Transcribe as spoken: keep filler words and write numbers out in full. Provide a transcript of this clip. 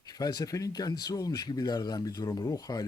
Felsefenin kendisi olmuş gibilerden bir durum, ruh hali.